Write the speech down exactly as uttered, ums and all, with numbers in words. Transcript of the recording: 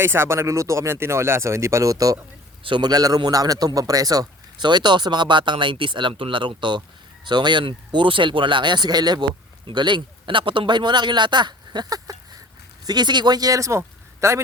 Guys, habang nagluluto kami ng tinola, so hindi pa luto. So maglalaro muna kami ng tumbang preso. So ito, sa mga batang nineties, alam tong larong to. So ngayon, puro cellphone na lang. Ayan si Kyle Levo. Ang galing. Anak, patumbahin mo anak yung lata. Sige, sige, kuha yung tsinelas mo. Try.